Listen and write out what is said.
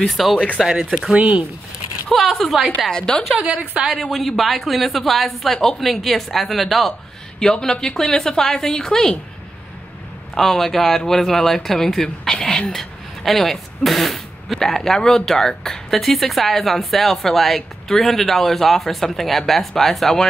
Be so excited to clean. Who else is like that? Don't y'all get excited when you buy cleaning supplies? It's like opening gifts as an adult. You open up your cleaning supplies and you clean. Oh my God, what is my life coming to? An end. Anyways, that got real dark. The T6i is on sale for like $300 off or something at Best Buy, so I wanted